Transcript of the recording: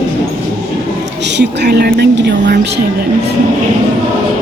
Şu yukarılardan giriyorlarmış evlerin içine.